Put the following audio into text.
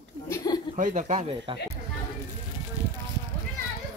खै त कहाँ गयो काकु?